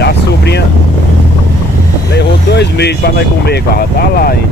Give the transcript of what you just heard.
A sobrinha levou 2 meses pra nós comer, cara. Tá lá ainda.